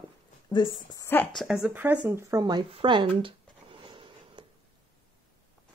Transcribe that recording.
This set as a present from my friend.